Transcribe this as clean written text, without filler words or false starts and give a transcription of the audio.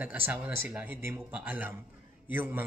Nag-asawa na sila, hindi mo pa alam yung mga